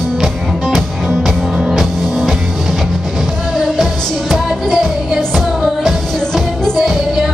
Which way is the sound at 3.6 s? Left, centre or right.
Centre.